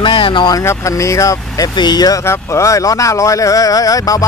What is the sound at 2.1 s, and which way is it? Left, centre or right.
Speech, left.